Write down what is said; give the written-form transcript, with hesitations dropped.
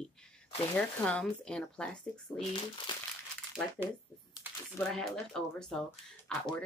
The hair comes in a plastic sleeve like this. This is what I had left over, so I ordered.